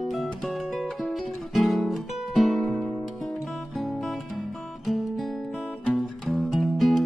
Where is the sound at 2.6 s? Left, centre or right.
Centre.